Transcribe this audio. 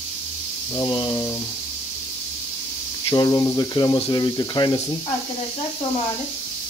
Tamam. Çorbamız da kremasıyla birlikte kaynasın. Arkadaşlar son hali.